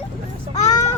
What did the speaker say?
Ah.